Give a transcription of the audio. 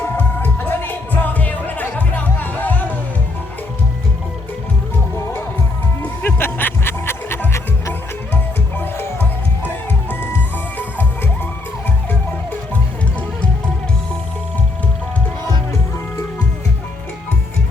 ช่วงนี้โชว์เอวกันหน่อยครับพี่น้องครับ โอ้โห